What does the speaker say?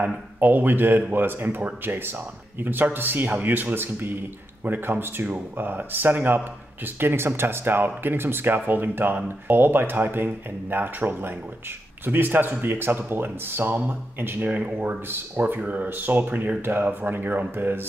And all we did was import JSON. You can start to see how useful this can be when it comes to setting up, just getting some tests out, getting some scaffolding done, all by typing in natural language. So these tests would be acceptable in some engineering orgs, or if you're a solopreneur dev running your own biz.